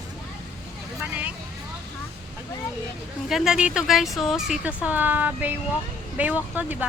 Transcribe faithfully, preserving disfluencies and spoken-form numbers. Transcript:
Ang ganda dito guys, oh, dito sa Baywalk. Baywalk to, di ba?